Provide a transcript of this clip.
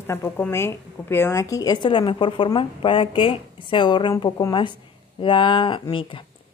Tampoco me cupieron aquí. Esta es la mejor forma para que se ahorre un poco más la mica.